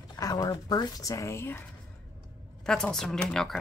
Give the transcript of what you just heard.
Our birthday. That's also from Daniel Craig.